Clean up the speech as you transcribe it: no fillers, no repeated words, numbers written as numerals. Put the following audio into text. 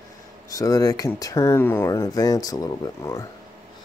so that it can turn more and advance a little bit more.